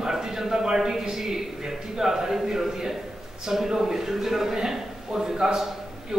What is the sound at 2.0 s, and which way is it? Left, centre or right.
A man's voice, centre.